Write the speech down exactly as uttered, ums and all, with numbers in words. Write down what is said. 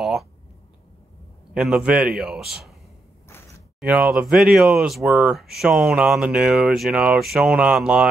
In the videos. You know, the videos were shown on the news, you know, shown online.